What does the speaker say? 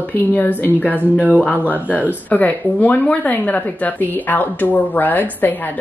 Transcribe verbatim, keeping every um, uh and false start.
Jalapenos, and you guys know I love those. Okay, one more thing that I picked up, the outdoor rugs. They had